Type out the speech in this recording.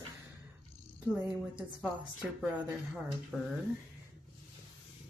Playing with his foster brother, Harper.